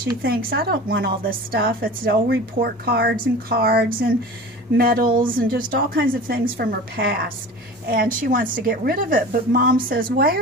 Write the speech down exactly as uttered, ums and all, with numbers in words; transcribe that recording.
She thinks, I don't want all this stuff. It's all report cards and cards and medals and just all kinds of things from her past. And she wants to get rid of it. But Mom says, why